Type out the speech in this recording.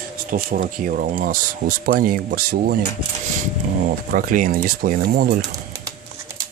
140 евро у нас в Испании, в Барселоне. Вот, проклеенный дисплейный модуль.